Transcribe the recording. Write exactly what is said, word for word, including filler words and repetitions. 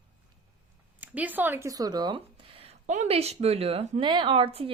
Bir sonraki soru. on beş bölü n artı